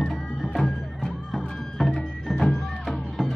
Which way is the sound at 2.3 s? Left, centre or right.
Centre.